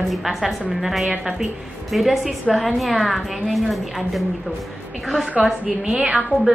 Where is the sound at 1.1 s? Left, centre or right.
Centre.